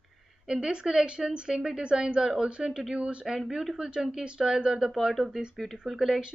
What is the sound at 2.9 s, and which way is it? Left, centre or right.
Speech, right.